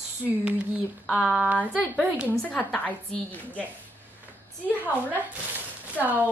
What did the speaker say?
樹葉啊，即係俾佢認識下大自然嘅。之後咧就。